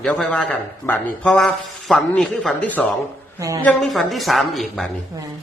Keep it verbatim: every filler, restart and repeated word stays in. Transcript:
เดี๋ยวค่อยว่ากันบาดนี้ เพราะว่าฝันนี่คือฝันที่สอง แม่น ยังมีฝันที่สามอีกบาดนี้ แม่น